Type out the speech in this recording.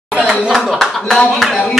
Del mundo, la guitarrista.